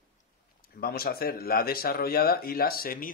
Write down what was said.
Vamos a hacer la desarrollada y la